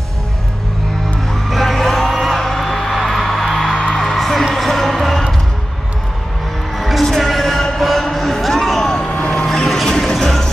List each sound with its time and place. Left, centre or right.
1.5 s music: centre
3.9 s music: centre
6.8 s a sound: centre
9.0 s vehicle: left
9.8 s music: centre